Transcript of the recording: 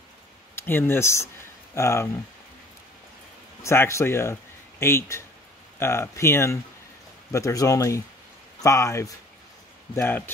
In this, it's actually a 8 pin, but there's only 5 that